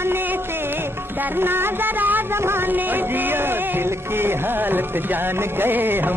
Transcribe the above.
से डरना जरा जमाने से। दिल की हालत जान गए हम।